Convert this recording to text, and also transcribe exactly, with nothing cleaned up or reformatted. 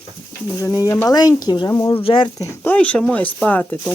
Вже не є маленькі, вже можуть жерти. Той ще може спати, то.